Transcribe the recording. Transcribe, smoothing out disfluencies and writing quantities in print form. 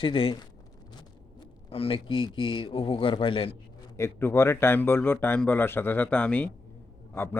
আপনি কি কি উপকার পাইলেন একটু পরে টাইম বলবো। টাইম বলার সাথে সাথে আমি আপনার।